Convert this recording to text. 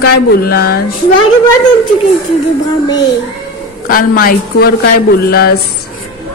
काय बोललास? शिवाजी महाराजांची केली भामे. काल माईकवर काय बोललास?